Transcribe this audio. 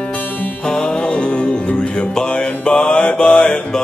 Hallelujah, by and by, by and by.